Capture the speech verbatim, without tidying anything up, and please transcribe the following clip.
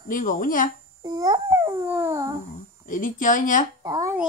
Đi ngủ nha. Để đi chơi nha.